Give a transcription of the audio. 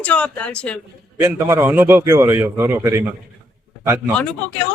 જવાબદાર છે. બેન, તમારો અનુભવ કેવો રહ્યો રોરો ફેરીમાં આજનો? અનુભવ કેવો?